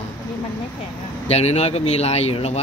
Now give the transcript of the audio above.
นี่มันไม่แข็งอ่ะ อย่างน้อยๆก็มีลายอยู่แล้ววะ